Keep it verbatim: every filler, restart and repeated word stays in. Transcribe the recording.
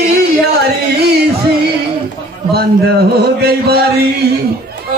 यारी सी बंद हो गई बारी।